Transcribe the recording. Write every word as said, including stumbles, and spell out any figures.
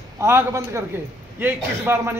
आंख बंद करके ये इक्कीस बार।